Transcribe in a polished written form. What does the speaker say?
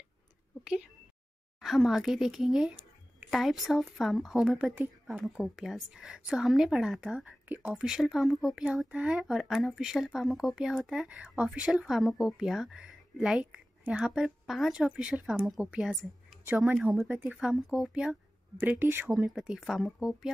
Okay, हम आगे देखेंगे types of homeopathic pharmacopoeias. So हमने पढ़ा था कि ऑफिशियल फार्माकोपिया होता है और अनऑफिशियल फार्माकोपिया होता है। Official pharmacopoeia like यहाँ पर 5 ऑफिशियल फार्माकोपियाज हैं: German homeopathic pharmacopoeia, British homeopathic pharmacopoeia,